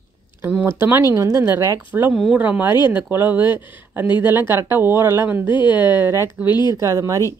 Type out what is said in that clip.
மொத்தமாக நீங்கள் வந்து அந்த ரேக் ஃபுல்லாக மூடுற மாதிரி அந்த குழவு அந்த இதெல்லாம் கரெக்டாக ஓரெல்லாம் வந்து ரேக்குக்கு வெளியே இருக்காத மாதிரி.